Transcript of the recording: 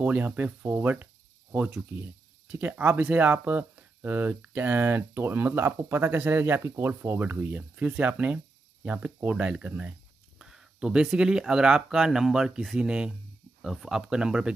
Call यहाँ पे forward हो चुकी है, ठीक है। आप इसे तो मतलब आपको पता कैसे चलेगा कि आपकी कॉल फॉरवर्ड हुई है, फिर से आपने यहाँ पे कोड डायल करना है। तो बेसिकली अगर आपका नंबर किसी ने आपका नंबर पे।